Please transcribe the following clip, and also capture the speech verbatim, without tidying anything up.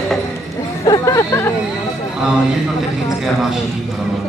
A jedno technické hlášení pro